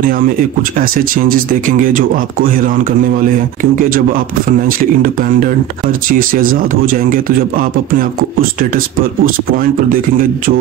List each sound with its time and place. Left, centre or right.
0.0 s a man's voice: right
3.9 s a man's voice: right